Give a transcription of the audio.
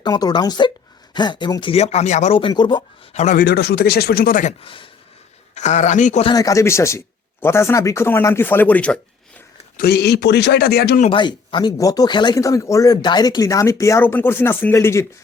একটা মাত্র down side, হ্যাঁ, এবং 3 আপ আমি আবারও ওপেন করবো। আপনার ভিডিওটা শুরু থেকে শেষ পর্যন্ত দেখেন। আর আমি কথা নয়, কাজে বিশ্বাসী। কথা আছে না, বৃক্ষ তোমার নাম কি ফলে পরিচয়। তো এই পরিচয়টা দেওয়ার জন্য ভাই আমি গত খেলায় কিন্তু আমি অলরেডি ডাইরেক্টলি না আমি পেয়ার ওপেন করছি না সিঙ্গেল ডিজিট।